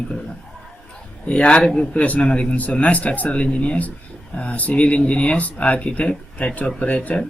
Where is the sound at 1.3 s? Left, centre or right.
Left.